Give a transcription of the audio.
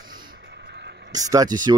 Кстати, сегодня.